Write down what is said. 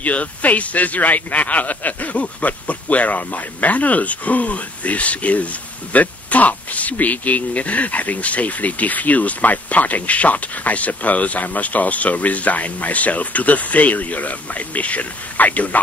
Your faces right now. But where are my manners? This is the top speaking. Having safely defused my parting shot, I suppose I must also resign myself to the failure of my mission. I do not.